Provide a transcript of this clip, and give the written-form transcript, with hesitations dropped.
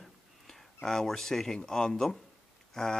And we're sitting on them.